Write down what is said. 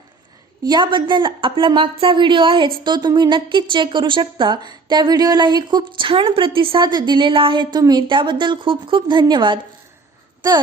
याबद्दल आपला मागचा व्हिडिओ आहेच, तो तुम्ही नक्कीच चेक करू शकता. त्या व्हिडिओलाही खूप छान प्रतिसाद दिलेला आहे तुम्ही, त्याबद्दल खूप खूप धन्यवाद. तर.